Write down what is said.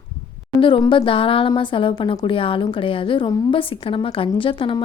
வந்து ரொம்ப தாராளமாக செலவு பண்ணக்கூடிய ஆளும் கிடையாது. ரொம்ப சிக்கனமாக கஞ்சத்தனமாக.